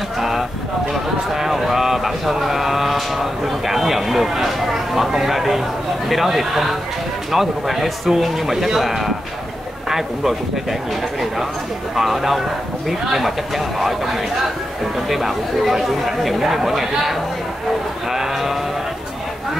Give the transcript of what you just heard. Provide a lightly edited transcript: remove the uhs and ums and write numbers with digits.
Nhưng mà không sao, bản thân Jun cảm nhận được họ không ra đi. Cái đó thì không nói thì không phải nói suông, nhưng mà chắc là ai cũng rồi cũng sẽ trải nghiệm ra cái điều đó. Họ ở đâu không biết, nhưng mà chắc chắn là họ ở trong này, từ trong tế bào của Jun, và Jun cảm nhận giống như mỗi ngày Jun ăn.